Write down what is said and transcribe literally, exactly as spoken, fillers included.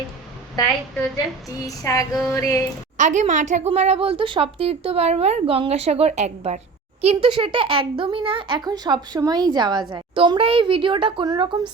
তাই তো যাচ্ছি সাগরে। আগে মা ঠাকুমারা বলতো সব তীর্থ বারবার, গঙ্গাসাগর একবার, কিন্তু সেটা একদমই না, এখন সবসময়ই যাওয়া যায়। তোমরা এই ভিডিওটা কোনো রকম।